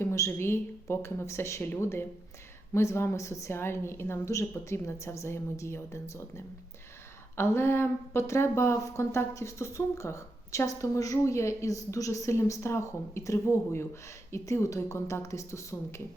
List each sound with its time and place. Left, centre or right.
0.0 s a woman's voice: left